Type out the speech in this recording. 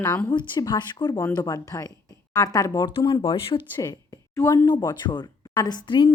নাম হচ্ছে ভাস্কর বন্দ্যোপাধ্যায় আর তার বর্তমান বয়স হচ্ছে 54 বছর। আর স্ত্রীর